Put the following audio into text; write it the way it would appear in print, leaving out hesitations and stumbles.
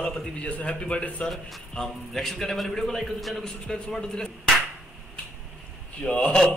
Thalapathy Vijay, so happy birthday sir. हम reaction करने वाले वीडियो को लाइक कर दो, चैनल को सब्सक्राइब।